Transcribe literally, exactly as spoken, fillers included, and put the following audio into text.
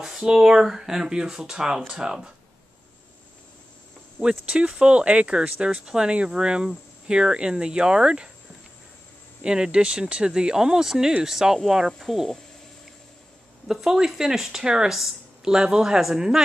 Floor and a beautiful tiled tub. With two full acres, there's plenty of room here in the yard, in addition to the almost new saltwater pool. The fully finished terrace level has a nice